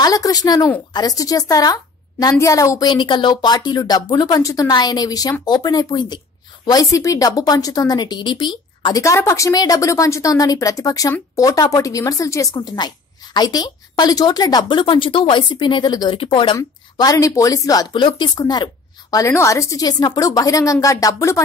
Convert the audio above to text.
బాలకృష్ణను arrest చేస్తారా? నంద్యాల ఉప ఎన్నికల్లో పార్టీలు డబ్బులు పంచుతున్నాయనే విషయం ఓపెన్ అయిపోయింది. వైసీపీ డబ్బు పంచుతోందని టీడీపీ, అధికార పక్షమే డబ్బులు పంచుతోందని ప్రతిపక్షం పోటాపోటీ విమర్శలు చేసుకుంటున్నాయి. అయితే పలు చోట్ల డబ్బులు పంచుతూ వైసీపీ నేతలు దొరికిపోవడం, వారిని పోలీసులు అదుపులోకి తీసుకున్నారు. వాళ్లను అరెస్టు చేసినప్పుడు బహిరంగంగా డబ్బులు